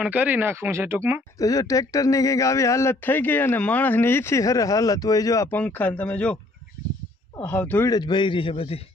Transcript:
કરી નાખવું છે ટૂંકમાં. તો જો ટ્રેક્ટરની કંઈક આવી હાલત થઈ ગઈ અને માણસની ઈથી હરે હાલત હોય. જો આ પંખા તમે જો, હા, ધૂળ જ ભરી છે બધી.